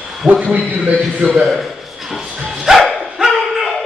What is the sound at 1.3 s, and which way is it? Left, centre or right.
Speech, centre.